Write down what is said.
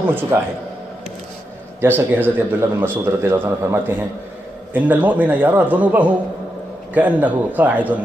हो चुका है। जैसा कि हज़रत अब्दुल्लाह बिन मसूद रज़ियल्लाहु अन्हु फरमाते हैं, इन्नल मुमिन यरा ज़ुनूबहु कअन्नहु क़ाइदुन।